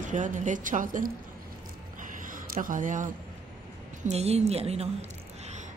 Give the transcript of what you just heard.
Rồi nên lấy cho chứ cho khỏi thì nhẹ nhẹ nhẹ đi nó.